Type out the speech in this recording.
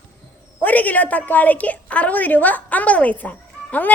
1 kilo തക്കാളിക്ക് 60 രൂപ 50 പൈസ. അങ്ങനെ.